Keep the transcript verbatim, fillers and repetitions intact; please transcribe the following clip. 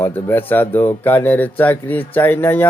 মদ বেচা দোকানের চাকরি চাই না।